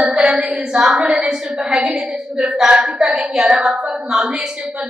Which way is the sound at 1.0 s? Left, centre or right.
Centre.